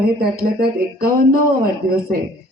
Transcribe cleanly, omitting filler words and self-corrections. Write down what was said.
आहे, त्यातल्या त्यात 51वा वाढदिवस आहे.